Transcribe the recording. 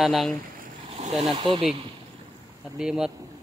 Ng tubig at di mo.